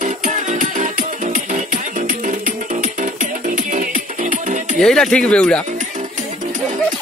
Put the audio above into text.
ଏଇଟା ଠିକ ବେଉଡ଼ା।